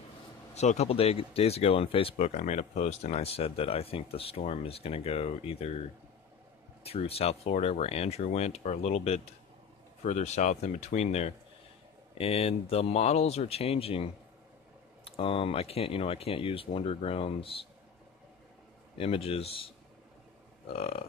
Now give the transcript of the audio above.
So a couple days ago on Facebook, I made a post and I said that I think the storm is going to go either through South Florida where Andrew went or a little bit further south in between there. And the models are changing. I can't use Wunderground's images.